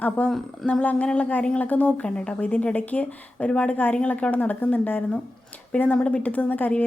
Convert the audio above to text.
അപ്പം നമ്മൾ അങ്ങനെയുള്ള കാര്യങ്ങളൊക്കെ നോക്കുകയാണ് കേട്ടോ. അപ്പോൾ ഇതിന്റെ ഇടയ്ക്ക് ഒരുപാട് കാര്യങ്ങളൊക്കെ അവിടെ നടക്കുന്നുണ്ടായിരുന്നു. പിന്നെ നമ്മുടെ മുറ്റത്ത് നിന്ന്.